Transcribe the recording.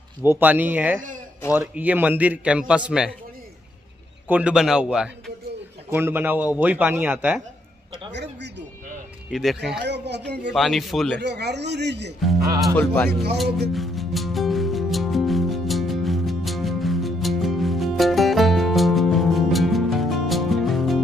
वो पानी है। और ये मंदिर कैंपस में कुंड बना हुआ है, कुंड बना हुआ, वही पानी आता है। ये देखें पानी फुल है, फुल पानी।